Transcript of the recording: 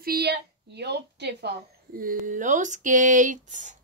4 Job TV. Los geht's!